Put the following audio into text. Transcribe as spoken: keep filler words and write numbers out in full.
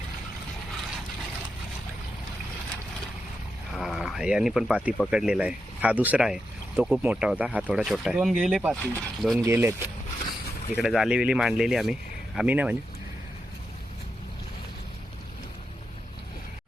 हा, यांनी पण पाती पकडलेला आहे. हा दुसरा आहे, तो खूप मोठा होता, हा थोडा छोटा आहे. दोन गेले पाती. दोन गेलेत. इकडे जाली विली मांडलेली आम्ही, आम्ही नाही म्हणजे.